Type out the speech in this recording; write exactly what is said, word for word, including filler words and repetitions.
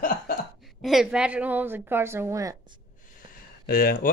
And Patrick Mahomes and Carson Wentz. Yeah. Well,